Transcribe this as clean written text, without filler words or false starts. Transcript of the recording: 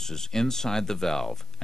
Inside the valve.